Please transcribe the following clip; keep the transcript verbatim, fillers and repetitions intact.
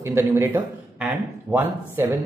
in the numerator and one seven.